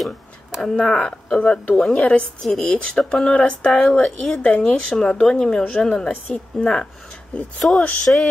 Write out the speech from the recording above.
На ладони растереть, чтобы оно растаяло, и в дальнейшем ладонями уже наносить на лицо, шею.